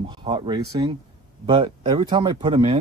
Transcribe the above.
Hot Racing, but every time I put them in,